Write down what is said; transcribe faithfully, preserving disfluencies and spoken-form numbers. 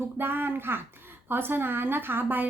ทุกด้านค่ะ เพราะฉะนั้นนะคะใบ